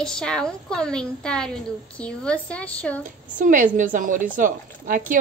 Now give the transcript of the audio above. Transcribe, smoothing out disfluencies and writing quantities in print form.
Deixar um comentário do que você achou. Isso mesmo, meus amores, ó. Aqui eu